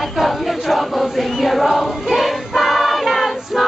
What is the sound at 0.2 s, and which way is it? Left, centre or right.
Choir, centre.